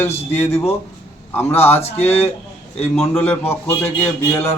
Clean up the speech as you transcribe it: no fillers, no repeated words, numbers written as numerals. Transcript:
দিয়ে দিব। আমরা আজকে এই মণ্ডলের পক্ষ থেকে বিএলআর।